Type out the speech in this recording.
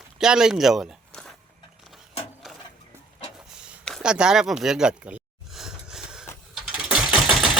ક્યાં લઈને જાવ? આ ધારે પણ ભેગા જ કરે.